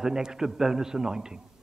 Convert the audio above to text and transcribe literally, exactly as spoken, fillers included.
An extra bonus anointing.